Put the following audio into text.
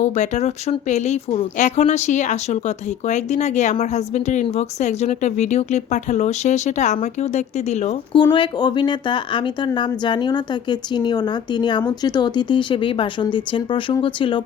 Better option পেলেই ফুরুত। এখন আসি আসল কথাই। কয়েকদিন আগে আমার হাজবেন্ডের ইনবক্সে একজন একটা ভিডিও ক্লিপ পাঠালো, সে সেটা আমাকেও দেখতে দিল। কোনো এক অভিনেতা, আমি তার নাম জানিও না, তাকে চিনিও না, তিনি আমন্ত্রিত অতিথি হিসেবেই ভাষণ দিচ্ছেন। প্রসঙ্গ ছিল